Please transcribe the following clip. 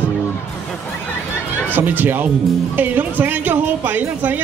什么巧虎？欸，拢知影叫好牌，拢知影。